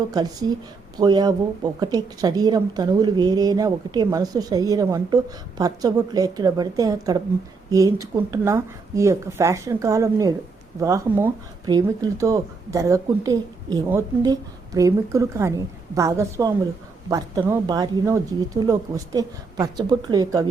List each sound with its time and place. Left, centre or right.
0.1 s speech: centre